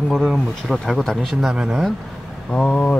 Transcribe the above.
거를 뭐 주로 달고 다니신다면은.